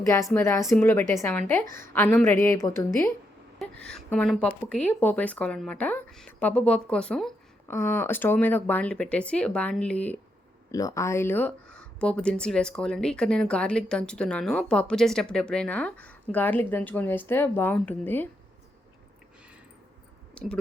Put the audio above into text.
Gas మీద సిమ్లో పెట్టేసామంటే అన్నం రెడీ అయిపోతుంది. మనం పప్పుకి పోపు వేసుకోవాలన్నమాట. పప్పు పోపు కోసం స్టవ్ మీద ఒక బాండ్లి పెట్టేసి బాండ్లీలో ఆయిల్, పోపు దినుసులు వేసుకోవాలండి. ఇక్కడ నేను గార్లిక్ దంచుతున్నాను. పప్పు చేసేటప్పుడు ఎప్పుడైనా గార్లిక్ దంచుకొని వేస్తే బాగుంటుంది. ఇప్పుడు.